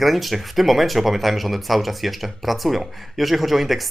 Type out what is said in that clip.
Zagranicznych w tym momencie, bo pamiętajmy, że one cały czas jeszcze pracują. Jeżeli chodzi o indeks